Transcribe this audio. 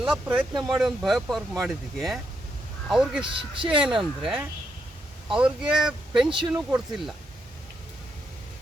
ಎಲ್ಲ ಪ್ರಯತ್ನ ಮಾಡಿ ಒಂದು ಬಯೋಪಾರ್ಕ್ ಮಾಡಿದ್ದಕ್ಕೆ ಅವ್ರಿಗೆ ಶಿಕ್ಷೆ ಏನಂದರೆ, ಅವ್ರಿಗೆ ಪೆನ್ಷನು ಕೊಡ್ತಿಲ್ಲ.